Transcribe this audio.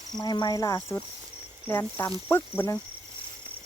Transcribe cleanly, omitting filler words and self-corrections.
ใหม่ๆล่าสุด แล่นตำปึ๊กบ่นึง